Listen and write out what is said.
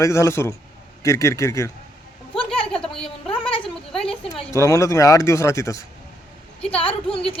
एक झालं सुरू किरकिर किरकिर. फोन काय केला मग? ये म्हणून राहा म्हणायचं, मग राहिली असते माझी. तुला म्हणलं तुम्ही 8 दिवस राहतीतच. इथं आरू ठेवून घेतली.